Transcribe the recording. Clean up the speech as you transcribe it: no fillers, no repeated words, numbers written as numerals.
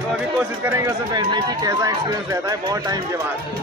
तो अभी कोशिश करेंगे उसे बैठने की, कैसा एक्सपीरियंस रहता है बहुत टाइम के बाद।